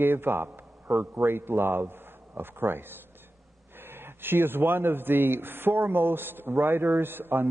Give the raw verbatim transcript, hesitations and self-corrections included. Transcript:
Gave up her great love of Christ. She is one of the foremost writers on